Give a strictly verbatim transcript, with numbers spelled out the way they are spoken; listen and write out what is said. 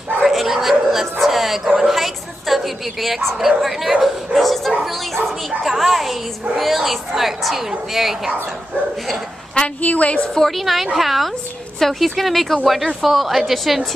For anyone who loves to go on hikes and stuff, he'd be a great activity partner. He's just a really sweet guy. He's really smart too and very handsome. And he weighs forty-nine pounds, so he's gonna make a wonderful addition to